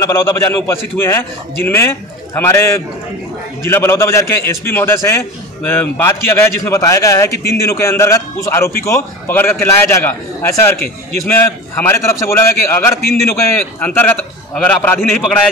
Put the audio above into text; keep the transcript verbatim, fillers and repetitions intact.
बलौदाबाजार में उपस्थित हुए हैं, जिनमें हमारे जिला बलौदाबाजार के एसपी महोदय से बात किया गया, जिसमें बताया गया है कि तीन दिनों के अंतर्गत उस आरोपी को पकड़ करके लाया जाएगा, ऐसा करके, जिसमें हमारे तरफ से बोला गया कि अगर तीन दिनों के अंतर्गत अगर अपराधी नहीं पकड़ाया।